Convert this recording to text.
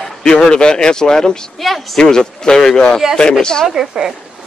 You heard of Ansel Adams? Yes. He was a very famous photographer.